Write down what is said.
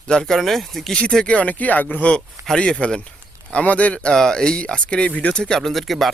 যার কারণে কৃষি থেকে অনেকেই আগ্রহ হারিয়ে ফেলেন। আমাদের এই আজকের এই ভিডিও থেকে আপনাদেরকে।